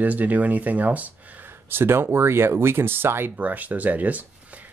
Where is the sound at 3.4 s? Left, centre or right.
Right.